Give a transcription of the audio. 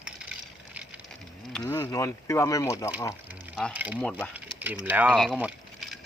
นนท์พี่ว่าไม่หมดหรอกอ๋อ อ่ะผมหมดว่ะ อิ่มแล้ว ยังไงก็หมด